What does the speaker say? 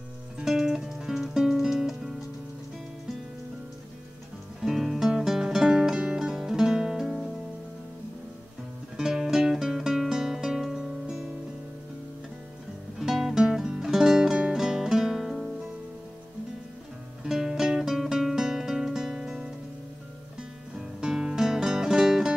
(no speech)